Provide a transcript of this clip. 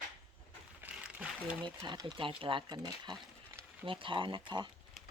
โอเคไหมคะไปจ่ายตลาดกันนะคะ แม่ค้านะคะ